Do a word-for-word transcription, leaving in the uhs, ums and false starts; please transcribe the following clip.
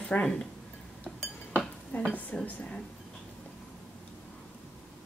Friend. That is so sad.